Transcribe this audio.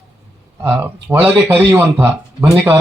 ಒಳಗೆ ಕರೆಯುವಂತಹ ಬನ್ನಿ.